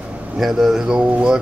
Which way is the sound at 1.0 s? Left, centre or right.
Right.